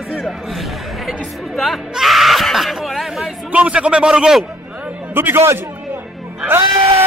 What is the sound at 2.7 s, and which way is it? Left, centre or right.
Chatter, centre.